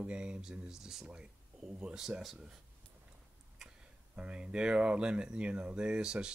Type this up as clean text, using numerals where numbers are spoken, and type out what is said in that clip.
Games and it's just like over excessive. I mean, there are limit, you know, there is such